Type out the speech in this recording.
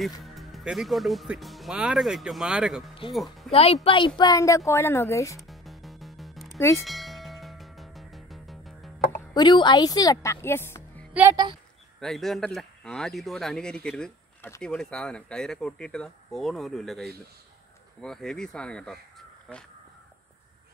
ഫെവിക്കോട്ട് ഉപ്പ് മാരകം ഐറ്റം, മാരകം. ഓ ഇപ്പൊ എന്റെ കോലം നോക്ക് ഗൈസ്. ഒരു ഐസ് കട്ട. യെസ് ലേട്ടാ. ഇത് കണ്ടല്ല, ആരും ഇതുപോലെ അനുകരിക്കരുത്. അടിപൊളി സാധനം. കയ്യിലൊക്കെ ഒട്ടിയിട്ടതാ, ഫോൺ പോലും ഇല്ല കയ്യിൽ നിന്ന്. അപ്പോൾ ഹെവി സാധനം കേട്ടോ.